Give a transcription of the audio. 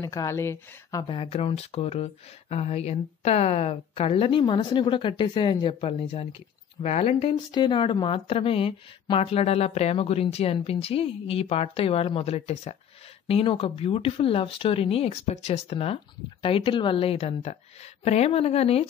వెనకాలే ఆ background score ఎంత కళ్ళని మనసుని కూడా కట్టేశాయని చెప్పాలి నిజానికి. వ్యాలంటైన్స్ డే నాడు మాత్రమే మాట్లాడాలా ప్రేమ గురించి అనిపించి ఈ పాటతో ఇవాళ మొదలెట్టేశా. నేను ఒక బ్యూటిఫుల్ లవ్ స్టోరీని ఎక్స్పెక్ట్ చేస్తున్నా. టైటిల్ వల్లే ఇదంతా. ప్రేమ అనగానే.